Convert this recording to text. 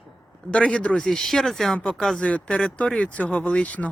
Дорогі друзі, ще раз я вам показую територію цього величного.